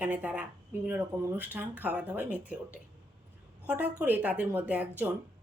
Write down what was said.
এখানে তারা বিভিন্ন রকম অনুষ্ঠান, খাওয়া দাওয়ায় মেতে ওঠে। হঠাৎ করে তাদের মধ্যে একজন।